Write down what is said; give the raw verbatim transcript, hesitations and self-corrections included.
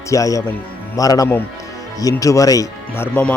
உபாத்தியாயாவின் மரணமும் இன்று வரை மர்மமாக.